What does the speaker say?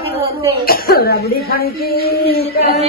रबड़ी खाने की।